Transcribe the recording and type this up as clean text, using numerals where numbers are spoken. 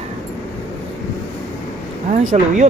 Ay, saluyot.